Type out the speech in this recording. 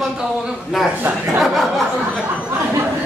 Pantalone. Ne.